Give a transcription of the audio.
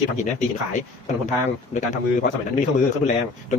ชีพทำหินเนี่ยตีหินขายถนนหนทางโดยการทำมือเพราะสมัยนั้นไม่มีเครื่องมือเครื่องทุ่นแรงจน